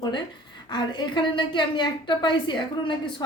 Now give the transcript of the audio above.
পরে। আর এখানে নাকি আমি একটা পাইছি, এখনও নাকি।